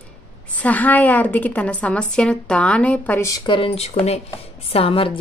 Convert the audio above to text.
సహాయార్థికి తన సమస్యను తానే పరిష్కరించుకునే సామర్థ్యం.